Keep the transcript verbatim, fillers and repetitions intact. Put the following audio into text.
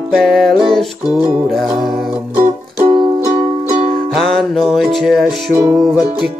Pele escura. A noite é a chuva que.